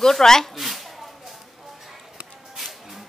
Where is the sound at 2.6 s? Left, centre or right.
Centre.